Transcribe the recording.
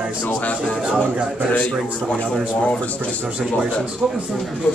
You know, happen. One got better strengths than the others for particular situations.